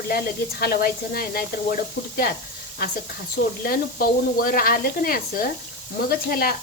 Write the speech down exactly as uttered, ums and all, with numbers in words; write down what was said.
लगेच हलवायचं नाही, नाहीतर वडं फुटत्यात. असं खा सोडलं आणि पाहून वर आलं की नाही असं, मगच ह्याला.